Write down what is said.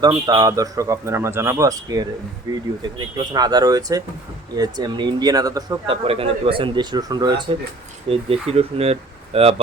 দাম তা দর্শক আপনারা আমরা জানাবো আজকের ভিডিওতে। এখানে দেখতে পাচ্ছেন আদা রয়েছে, ইন্ডিয়ান আদা দর্শক। তারপর এখানে দেখতে পাচ্ছেন দেশি রসুন রয়েছে। এই দেশি রসুনের।